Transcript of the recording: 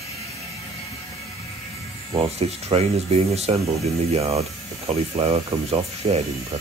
Whilst its train is being assembled in the yard, the Cauliflower comes off shed in